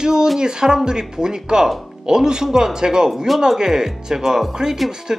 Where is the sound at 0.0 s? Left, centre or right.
Centre.